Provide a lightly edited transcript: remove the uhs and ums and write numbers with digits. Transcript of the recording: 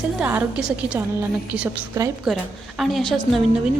तर आरोग्य सखी चॅनलला नक्की सबस्क्राईब करा आणि अशाच नवीन नवीन.